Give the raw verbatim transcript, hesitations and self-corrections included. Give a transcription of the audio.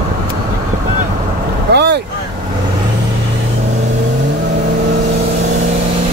All right.